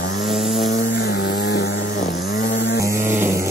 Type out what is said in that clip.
(no speech)